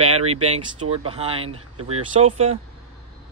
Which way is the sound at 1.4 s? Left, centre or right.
Right.